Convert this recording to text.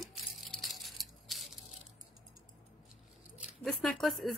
This necklace is